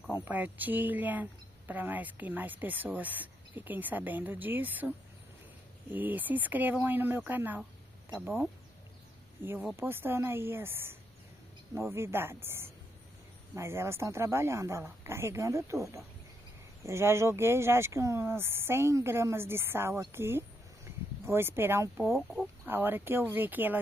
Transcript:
Compartilha para que mais pessoas fiquem sabendo disso. E se inscrevam aí no meu canal, tá bom? E eu vou postando aí as novidades. Mas elas estão trabalhando, ó lá, carregando tudo, ó. Eu já joguei, já acho que uns 100 gramas de sal aqui. Vou esperar um pouco. A hora que eu ver que ela